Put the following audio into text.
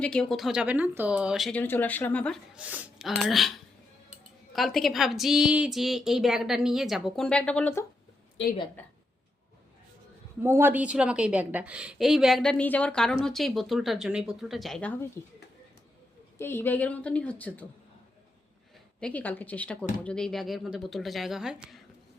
যে কেউ কোথাও যাবে না, তো সেই জন্য চলে আসলাম আবার। আর কাল থেকে ভাবছি যে এই ব্যাগটা নিয়ে যাব। কোন ব্যাগটা বলো তো? এই ব্যাগটা মহুয়া দিয়েছিল আমাকে। এই ব্যাগটা নিয়ে যাওয়ার কারণ হচ্ছে এই বোতলটার জন্য। এই বোতলটা জায়গা হবে কি? এই ব্যাগের মতনই হচ্ছে তো। দেখি কালকে চেষ্টা করবো যদি এই ব্যাগের মধ্যে বোতলটা জায়গা হয়।